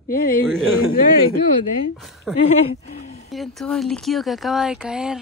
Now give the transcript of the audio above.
Yeah, it's very good, ¿eh? Miren todo el líquido que acaba de caer.